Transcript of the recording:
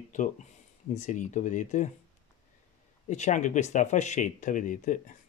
Inserito, vedete? E c'è anche questa fascetta, vedete,